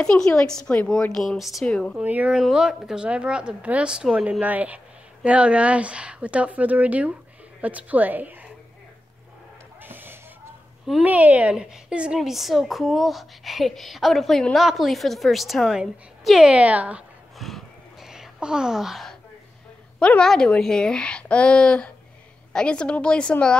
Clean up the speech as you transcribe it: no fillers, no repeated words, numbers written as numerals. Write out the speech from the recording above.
I think he likes to play board games too. Well, you're in luck because I brought the best one tonight. Now, guys, without further ado, let's play. Man, this is gonna be so cool. I'm gonna play Monopoly for the first time. Yeah! Oh, what am I doing here? I guess I'm gonna play some.